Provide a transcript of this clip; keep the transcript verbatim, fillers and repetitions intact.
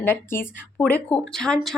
नक्कीच पुढे खूप छान छान.